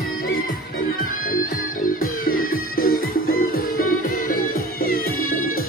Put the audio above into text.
(no speech)